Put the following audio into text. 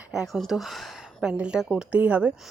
এখন তো প্যান্ডেলটা করতেই হবে।